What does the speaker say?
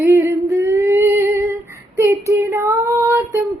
இருந்து தேற்றினார்த்தம்.